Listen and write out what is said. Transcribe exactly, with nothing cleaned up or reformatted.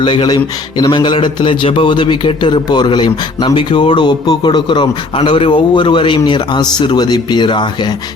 பிள்ளைகளையும் இன்னும் எங்களிடத்தில் ஜெப உதவி கேட்டிருப்பவர்களையும் நம்பிக்கையோடு ஒப்பு கொடுக்கிறோம். ஆண்டவரே, ஒவ்வொருவரையும் நீர் ஆசீர்வதிப்பீராக.